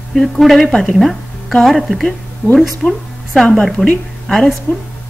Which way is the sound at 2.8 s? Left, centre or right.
Left.